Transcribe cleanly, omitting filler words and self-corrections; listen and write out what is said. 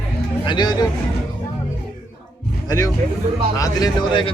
Anu Anu Anu, ആദിലെ നൂറയൊക്കെ.